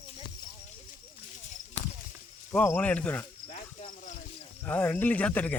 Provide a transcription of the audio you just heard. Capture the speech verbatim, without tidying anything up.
போ, உங்களையும் எடுத்துறேன். ஆ, ரெண்டுலையும் சேர்த்து எடுக்க.